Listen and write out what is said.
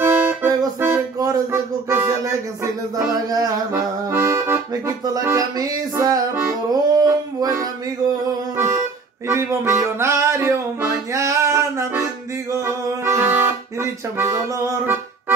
Pego sin rencores, dejo que se alejen si les da la gana. Me quito la camisa por un buen amigo y vivo millonario, mañana mendigo. Mi dicha, mi dolor.